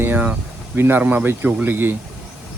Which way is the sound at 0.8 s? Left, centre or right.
Right.